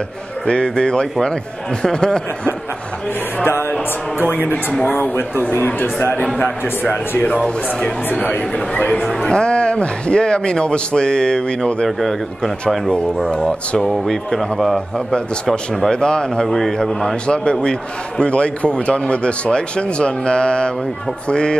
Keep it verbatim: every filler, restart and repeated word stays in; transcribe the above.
they, they like winning. That going into tomorrow with the lead, does that impact your strategy at all with skins and how you're going to play them? Um, yeah, I mean, obviously we know they're going to try and roll over a lot, so we're going to have a, a bit of discussion about that and how we how we manage that. But we, we like what we've done with the selections, and uh, we hopefully.